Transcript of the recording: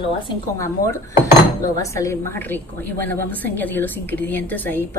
Lo hacen con amor, lo va a salir más rico. Y bueno, vamos a añadir los ingredientes ahí.